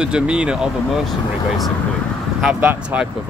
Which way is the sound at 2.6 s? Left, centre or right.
Right.